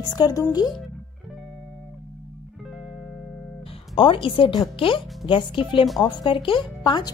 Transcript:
mix कर दूंगी और इसे ढक के गैस की फ्लेम ऑफ करके 5